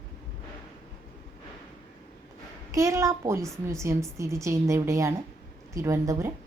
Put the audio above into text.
Kerala police museum സ്ഥിതി ചെയ്യുന്നത് എവിടെയാണ്? തിരുവനന്തപുരം.